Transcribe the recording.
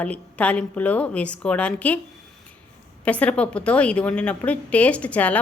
తాలింపులో వేసుకోవడానికి పెసరపప్పుతో ఇది వండినప్పుడు టేస్ట్ చాలా.